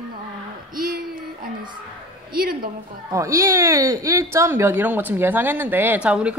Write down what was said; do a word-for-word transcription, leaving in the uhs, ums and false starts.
어, 일 아니 일은 넘을 것 같아요. 어, 일, 일 점 몇 이런 거 지금 예상했는데, 자, 우리.